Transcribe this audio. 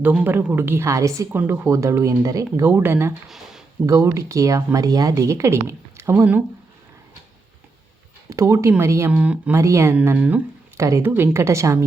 ದೊಂಬರ ಹುಡುಗಿ ಹಾರಿಸಿಕೊಂಡು ಹೋದಳು ಎಂದರೆ ಗೌಡನ ಗೌಡಿಕೆಯ ಮರ್ಯಾದೆಗೆ ಕಡಿಮೆ. ಅವನು ತೋಟಿ ಮರಿಯನನ್ನು ಕರೆದು ವೆಂಕಟಶಾಮಿ.